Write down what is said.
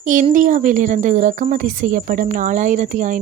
இந்தியாவிலிருந்து இறக்குமதி செய்யப்படும் 4500.